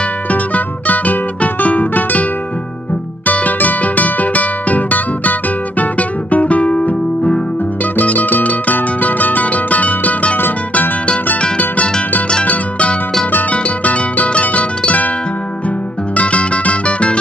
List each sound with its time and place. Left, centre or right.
0.3 s music: left
3.3 s music: left
7.8 s music: left
12.4 s music: left
16.2 s music: left